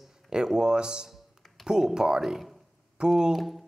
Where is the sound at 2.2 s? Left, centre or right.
Centre.